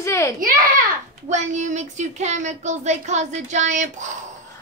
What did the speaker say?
Yeah! When you mix two chemicals, they cause a giant.